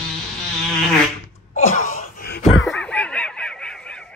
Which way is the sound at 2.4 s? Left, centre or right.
Centre.